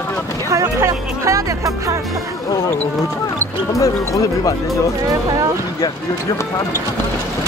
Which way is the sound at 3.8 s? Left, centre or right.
Left.